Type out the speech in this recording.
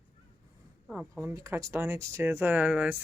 Ne yapalım, birkaç tane çiçeğe zarar versin.